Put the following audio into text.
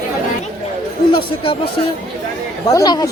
কোন আছে, কাপ আছে। কোনটা?